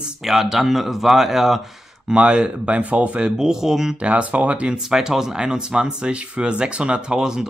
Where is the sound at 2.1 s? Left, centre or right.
Right.